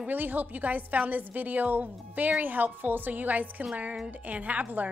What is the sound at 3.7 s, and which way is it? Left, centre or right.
A child's voice, right.